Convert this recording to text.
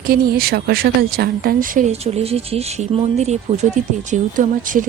কে নিয়ে সকাল সকাল চান টান সেরে চলে এসেছি শিব মন্দিরে পুজো দিতে। যেহেতু আমার ছেলে।